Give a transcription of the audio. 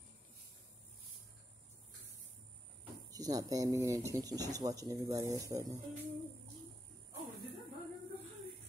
She's not paying me any attention. She's watching everybody else right now. Oh, did that bug ever go by?